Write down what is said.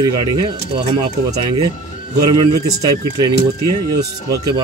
Regarding है, तो हम आपको बताएंगे गवर्नमेंट में किस टाइप की ट्रेनिंग होती है, ये उस के।